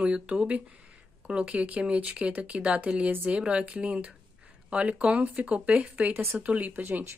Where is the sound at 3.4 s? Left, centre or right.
Centre.